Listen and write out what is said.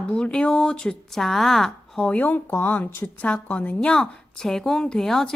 무료 주차 허용권, 주차권은요, 제공되어질